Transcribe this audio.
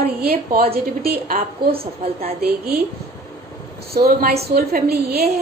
ये पॉजिटिविटी आपको सफलता देगी। सो my soul family, ये है।